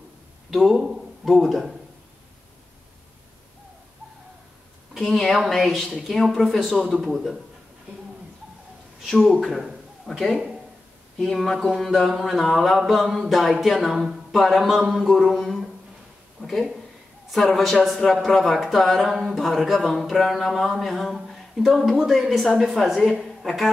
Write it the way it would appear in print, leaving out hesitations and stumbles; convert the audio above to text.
Do Buda. Quem é o mestre? Quem é o professor do Buda? Shukra, ok? Himakunda Mrinalabam Daityanam Paramam Gurum, ok? Sarvashastra Pravaktaram Bhargavam Pranamamyaham. Então o Buda, ele sabe fazer a